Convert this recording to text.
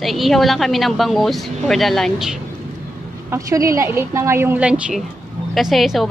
Ay, ihaw lang kami ng bangus for the lunch. Actually, late na nga yung lunch eh. Kasi so